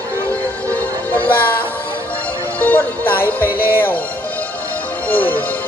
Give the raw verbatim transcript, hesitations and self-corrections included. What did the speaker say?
มันว่า คนตายไปแล้ว เออ